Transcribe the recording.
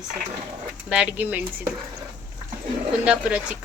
ಬ್ಯಾಡಗಿ ಮೆಣಸಿದು, ಕುಂದಾಪುರ. ಚಿಕ್ಕ.